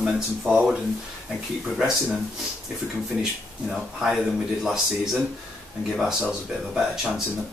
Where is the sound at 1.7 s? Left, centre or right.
Centre.